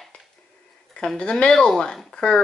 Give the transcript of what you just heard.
Come to the middle one, curve.